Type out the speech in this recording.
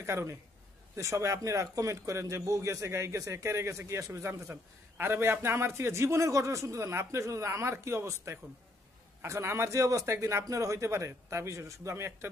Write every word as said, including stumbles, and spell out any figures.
কারণে যে সবাই আপনারা কমেন্ট করেন যে বউ গেছে, গায়ে গেছে, কেড়ে গেছে, কি আসলে জানতে চান। আরে ভাই, আপনি আমার থেকে জীবনের ঘটনা শুনতে চান, আপনি শুনতে চান আমার কি অবস্থা এখন। এখন আমার যে অবস্থা একদিন আপনারও হইতে পারে, তার বিষয়ে শুধু আমি একটা।